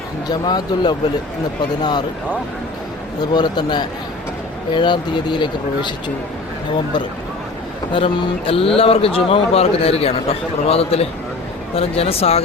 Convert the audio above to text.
ജമാഅത്തുൽ അവ്വൽ ഇന്ന് 16, അതുപോലെ തന്നെ 7-ാം തീയതിയിലേക്ക് പ്രവേശിച്ചു നവംബർ. അന്നേരം എല്ലാവർക്കും ജുമാ മുബാറക്ക് നേരുകയാണ് കേട്ടോ. പ്രഭാതത്തിൽ അന്നേരം.